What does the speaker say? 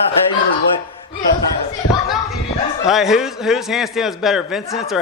All right, whose handstand is better, Vincent's or